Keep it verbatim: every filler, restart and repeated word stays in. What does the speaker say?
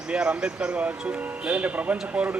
BR Ambedkar కావచ్చు, లేదంటే ప్రపంచ పౌరుడు.